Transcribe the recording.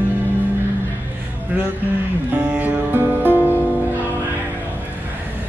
rất nhiều.